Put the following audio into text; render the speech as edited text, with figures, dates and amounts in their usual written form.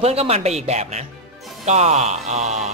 เพื่อนก็มันไปอีกแบบนะ ก็